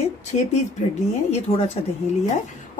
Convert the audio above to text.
6 piece bread लिए हैं, ये थोड़ा सा दही लिया है।